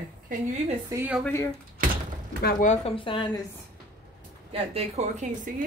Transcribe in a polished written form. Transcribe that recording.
Can you even see over here? My welcome sign is got decor. Can you see it?